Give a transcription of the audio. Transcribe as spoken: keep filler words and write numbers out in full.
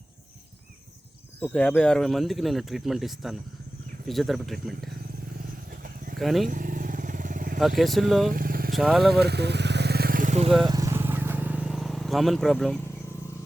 ఒక యాభై అరవై మందికి నేను ట్రీట్మెంట్ ఇస్తాను, ఫిజియోథెరపీ ట్రీట్మెంట్. కానీ ఆ కేసుల్లో చాలా వరకు ఎక్కువగా కామన్ ప్రాబ్లం.